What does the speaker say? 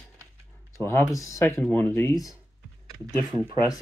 So I have a second one of these, a different press.